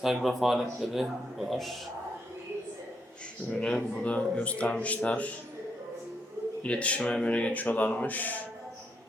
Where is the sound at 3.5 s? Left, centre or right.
Centre.